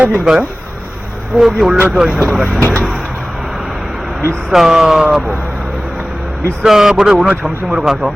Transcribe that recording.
고기인가요? 고기 올려져 있는 것 같은데. 미사보. 미사보를 오늘 점심으로 가서.